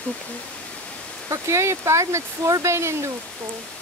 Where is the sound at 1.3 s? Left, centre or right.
Right.